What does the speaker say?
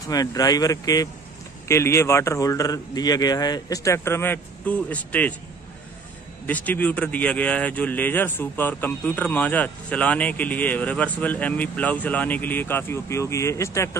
में ड्राइवर के लिए वाटर होल्डर दिया गया है। इस ट्रैक्टर में 2 स्टेज डिस्ट्रीब्यूटर दिया गया है जो लेजर सुपर और कंप्यूटर मांझा चलाने के लिए, reversible MV plough चलाने के लिए काफ़ी उपयोगी है। इस ट्रैक्टर।